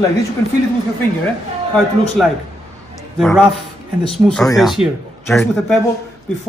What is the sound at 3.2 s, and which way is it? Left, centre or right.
Speech, centre.